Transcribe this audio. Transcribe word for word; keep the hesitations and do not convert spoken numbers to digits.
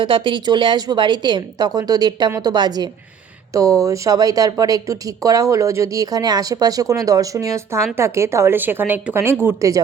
তাড়াতাড়ি চলে আসবো বাড়িতে, তখন তো দেড়টা মতো বাজে। তো সবাই তারপরে একটু ঠিক করা হলো, যদি এখানে আশেপাশে কোনো দর্শনীয় স্থান থাকে তাহলে সেখানে একটুখানি ঘুরতে যাব।